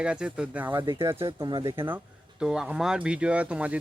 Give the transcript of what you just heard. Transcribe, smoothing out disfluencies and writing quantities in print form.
গেছে, তো আবার দেখতে পাচ্ছ, তোমরা দেখে নাও। তো আমার ভিডিও তোমার যদি।